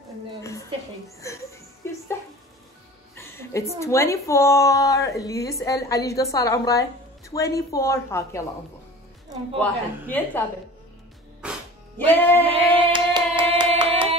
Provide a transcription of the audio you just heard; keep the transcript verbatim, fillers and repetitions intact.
مستحي. يستحي. It's twenty-four. اللي يسأل علي إيش قد صار عمره؟ أربعة وعشرين. هاك يلا انفخ. واحد، اثنين، ثلاثة. Yay!